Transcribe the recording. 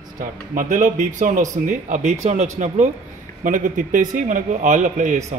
Start. మధ్యలో beep sound వస్తుంది. ఆ బీప్ సౌండ్ వచ్చినప్పుడు మనకు తిప్పేసి మనకు ఆయిల్ అప్లై చేస్తాం.